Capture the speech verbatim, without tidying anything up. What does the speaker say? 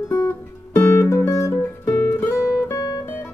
(no speech)